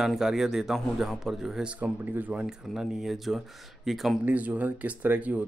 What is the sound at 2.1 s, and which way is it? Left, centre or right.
Speech, right.